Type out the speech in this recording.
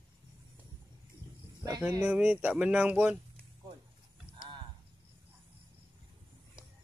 Tak kena ni, tak menang pun.